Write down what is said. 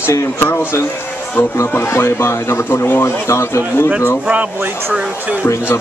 Sam Carlson. Broken up on the play by number 21, Donovan Muldrow. That's probably true, too. Brings up